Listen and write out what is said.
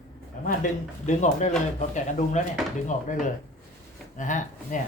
สามารถดึงออกได้เลยพอแกะกระดุมแล้วเนี่ยดึงออกได้เลย นะฮะเนี่ย